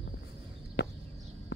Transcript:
(no speech)